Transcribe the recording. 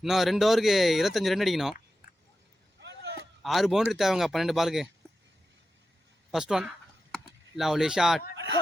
இன்னும் 2 ஓவருக்கு 25 ரன் அடிக்கணும். 6 பவுண்டரி தேவைங்க 12 பாலுக்கு. First one, lovely shot.